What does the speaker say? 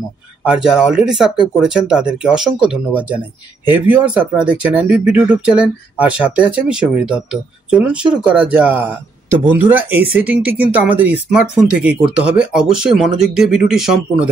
আর যারা already subscribe করেছেন তাদেরকে অসংখ্য ধন্যবাদ জানাই। হে ভিউয়ার্স, আপনারা দেখছেন Android video YouTube channel, আর সাথে আছে আমি সমীর দত্ত। চলুন শুরু করা যাক। তো বন্ধুরা, এই সেটিংটি কিন্তু আমাদের স্মার্টফোন থেকেই করতে হবে। অবশ্যই মনোযোগ দিয়ে ভিডিওটি সম্পূর্ণ।